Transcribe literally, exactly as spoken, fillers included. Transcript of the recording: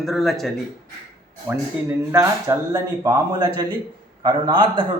చంద్రుల చలి, ఒంటి నిండా చల్లని పాముల చలి, కరుణార్ద్ర.